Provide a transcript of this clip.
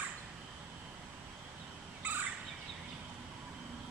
(no speech)